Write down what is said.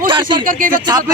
সরকারকে।